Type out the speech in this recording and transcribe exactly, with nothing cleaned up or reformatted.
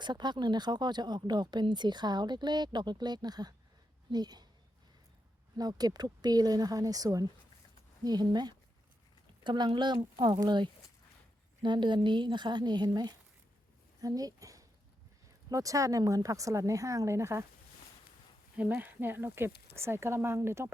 สักพักหนึ่งนะเขาก็จะออกดอกเป็นสีขาวเล็กๆ ดอกเล็ก ๆนะคะ นี่ เราเก็บทุกปีเลยนะคะ ในสวน นี่เห็นไหมกำลังเริ่มออกเลยนะเดือนนี้นะคะ นี่เห็นไหมอันนี้ รสชาติเนี่ยเหมือนผักสลัดในห้างเลยนะคะ เห็นไหมเนี่ยเราเก็บใส่กระมังเดี๋ยวต้อง